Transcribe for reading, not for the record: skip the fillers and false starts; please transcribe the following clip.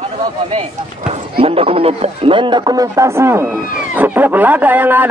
Mendokumentasi setiap laga yang ada.